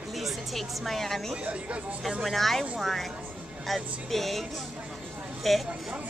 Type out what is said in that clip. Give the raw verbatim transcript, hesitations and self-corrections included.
Lisa Takes Miami, and when I want a big, thick,